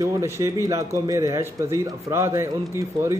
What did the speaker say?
जो नशेबी इलाकों में रिहाइश पजीर अफराद हैं उनकी फौरी।